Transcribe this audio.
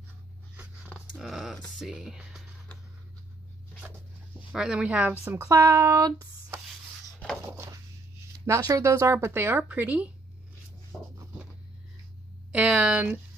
Let's see. All right, then we have some clouds. Not sure what those are, but they are pretty. And